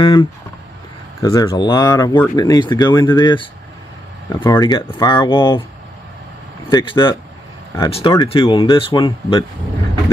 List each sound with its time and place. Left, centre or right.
0.0 s speech: centre
6.7 s speech: left